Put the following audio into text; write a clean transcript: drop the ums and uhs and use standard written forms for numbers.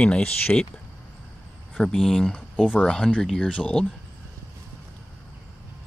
Nice shape for being over 100 years old.